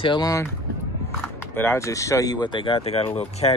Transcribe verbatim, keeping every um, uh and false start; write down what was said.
Tail on, but I'll just show you what they got. They got a little cat.